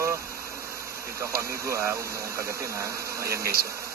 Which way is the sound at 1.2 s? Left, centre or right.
Right.